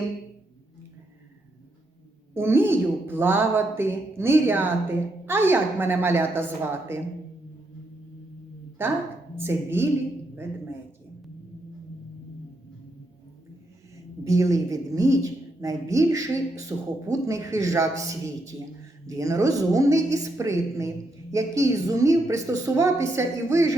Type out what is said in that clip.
Умію плавати, ниряти. А як мене, малята, звати? Так, це білі ведмеді. Білий ведмідь — найбільший сухопутний хижак в світі. Він розумний і спритний, який зумів пристосуватися і вижити.